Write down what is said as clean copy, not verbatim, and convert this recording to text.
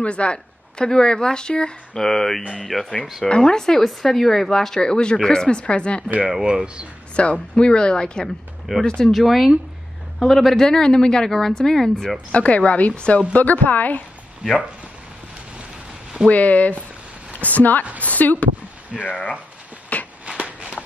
Was that February of last year? Yeah, I think so. I want to say it was February of last year. It was your Christmas present. Yeah, it was. So we really like him. Yep. We're just enjoying a little bit of dinner and then we got to go run some errands. Yep. Okay, Robbie. So booger pie. Yep. With snot soup. Yeah.